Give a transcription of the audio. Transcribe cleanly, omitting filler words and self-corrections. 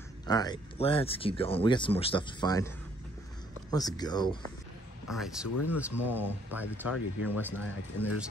All right, let's keep going. We got some more stuff to find. Let's go. All right, so we're in this mall by the Target here in West Nyack, and there's